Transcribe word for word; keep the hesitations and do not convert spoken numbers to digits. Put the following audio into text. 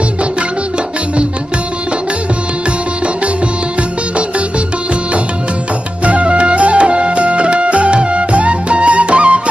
(no speech)